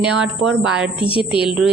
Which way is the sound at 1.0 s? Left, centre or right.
Left.